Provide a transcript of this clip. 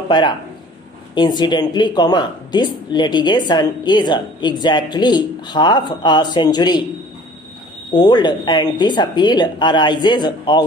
Para. Incidentally, comma, this litigation is exactly half a century old and this appeal arises out.